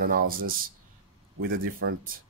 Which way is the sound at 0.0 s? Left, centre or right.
Right.